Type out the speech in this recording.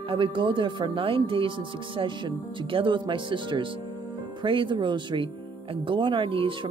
I would go there for 9 days in succession, together with my sisters, pray the rosary, and go on our knees for